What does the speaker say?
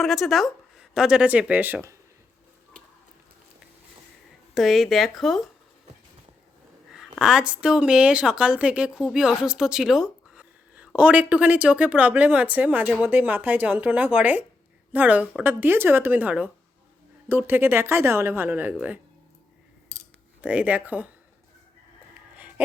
কাছে দাও, দরজাটা চেপে এসো। তো এই দেখো, আজ তো মেয়ে সকাল থেকে খুবই অসুস্থ ছিল। ওর একটুখানি চোখে প্রবলেম আছে, মাঝে মধ্যেই মাথায় যন্ত্রণা করে। ধরো, ওটা দিয়েছো, এবার তুমি ধরো, দূর থেকে দেখাই তাহলে ভালো লাগবে। তো এই দেখো।